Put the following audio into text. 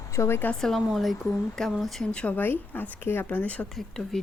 সবাইকে আসসালামু আলাইকুম, কেমন আছেন সবাই? আজকে আপনাদের সাথে একটা